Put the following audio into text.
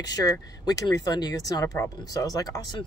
Sure, we can refund you. It's not a problem. So I was like, awesome.